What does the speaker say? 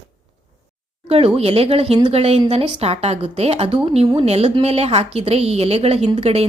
ಗಳು ಎಲೆಗಳ ಹಿಂದ್ಗಡೆಯಿಂದನೇ ಸ್ಟಾರ್ಟ್ ಆಗುತ್ತೆ. ಅದು ನೀವು ನೆಲದ ಮೇಲೆ ಹಾಕಿದರೆ ಈ ಎಲೆಗಳ ಹಿಂದ್ಗಡೆ.